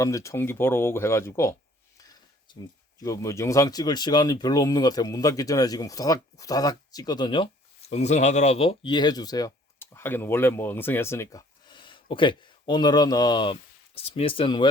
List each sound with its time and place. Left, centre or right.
0.0 s speech: centre
2.5 s a sound: centre
3.0 s speech: centre